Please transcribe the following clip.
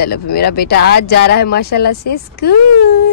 चलो मेरा बेटा आज जा रहा है माशाल्लाह से स्कूल।